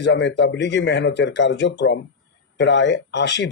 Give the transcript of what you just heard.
নিজামে তাবলীগী মেহনতের কার্যক্রম প্রায় 80।